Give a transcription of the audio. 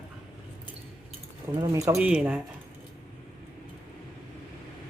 ตรงนี้ก็มีเก้าอี้นะฮะ